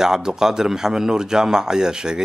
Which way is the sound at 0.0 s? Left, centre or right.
Centre.